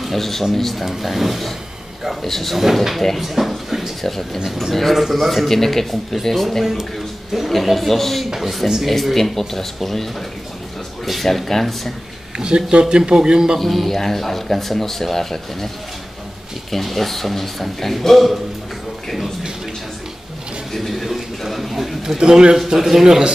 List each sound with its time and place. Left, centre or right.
0.1 s speech: centre
1.0 s speech: centre
2.2 s speech: centre
2.5 s speech: centre
4.0 s speech: centre
4.5 s speech: centre
11.1 s speech: centre
12.4 s a man's voice: right
13.6 s speech: centre
16.7 s speech: centre
20.7 s a sound: centre
22.2 s a man's voice: right
22.7 s a man's voice: centre